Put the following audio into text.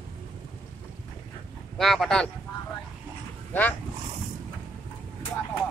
Ngă pơtăn. Ngă.